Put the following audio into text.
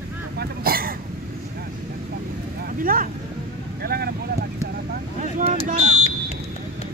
Pasa mo sa yan. Kabila. Kailangan ng bola lagi sa harapan. Nice one, Dan.